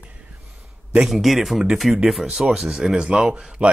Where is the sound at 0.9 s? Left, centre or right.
Centre.